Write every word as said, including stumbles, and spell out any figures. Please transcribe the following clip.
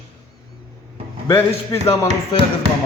Ben hiçbir zaman ustaya kızmam.